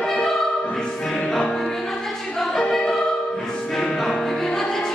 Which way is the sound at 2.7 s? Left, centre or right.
Centre.